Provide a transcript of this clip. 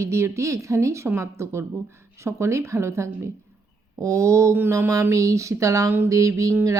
ভিডিওটি এখানেই সমাপ্ত করব। সকলেই ভালো থাকবে। ওং নমামি শীতলাং দেবীং।